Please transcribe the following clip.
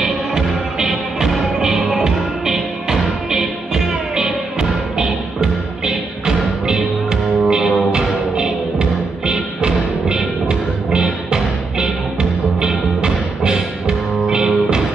(no speech)